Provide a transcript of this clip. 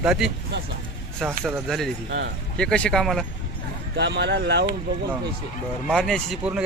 दाती? सहा सहा दात झालेली ती. हे कसे कामाला? कामाला लावून बघून पैसे. बरं, मारण्याची पूर्ण.